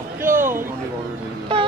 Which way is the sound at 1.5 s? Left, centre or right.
Right.